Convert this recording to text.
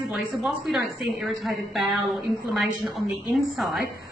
So whilst we don't see an irritated bowel or inflammation on the inside,